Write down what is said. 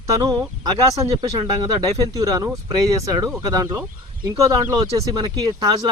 తను అగాస్ అని చెప్పేసి అంటాం కదా, డైఫెన్థ్యూరాను స్ప్రే చేశాడు ఒక దాంట్లో. ఇంకో దాంట్లో వచ్చేసి మనకి టాజ్లా